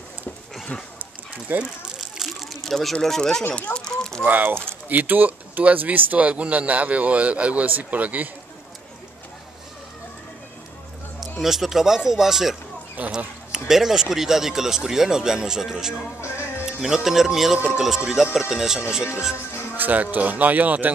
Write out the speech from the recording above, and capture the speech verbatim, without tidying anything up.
¿Ok? ¿Ya ves hablar sobre eso o no? Wow. ¿Y tú, tú has visto alguna nave o algo así por aquí? Nuestro trabajo va a ser Ajá. ver a la oscuridad y que la oscuridad nos vea a nosotros. Y no tener miedo porque la oscuridad pertenece a nosotros. Exacto. No, yo no tengo.